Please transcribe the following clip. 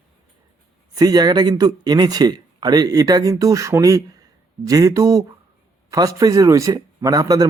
সেই জায়গাটা কিন্তু এনেছে। আর এটা কিন্তু শনি যেহেতু ফার্স্ট ফেজে রয়েছে, মানে আপনাদের।